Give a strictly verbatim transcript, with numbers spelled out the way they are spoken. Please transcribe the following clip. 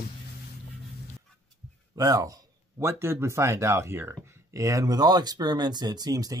Well, what did we find out here? And with all experiments, it seems to